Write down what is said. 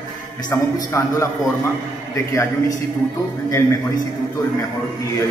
Estamos buscando la forma de que haya un instituto, el mejor instituto, el mejor y el